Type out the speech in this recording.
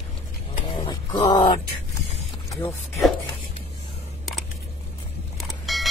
Oh my God, you scared me.